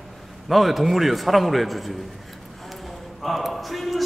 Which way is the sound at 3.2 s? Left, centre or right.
Centre.